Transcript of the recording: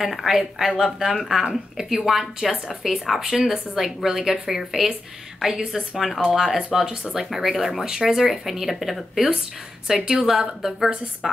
And I love them. If you want just a face option, this is like really good for your face. I use this one a lot as well, just as like my regular moisturizer if I need a bit of a boost. So I do love the VersaSpa.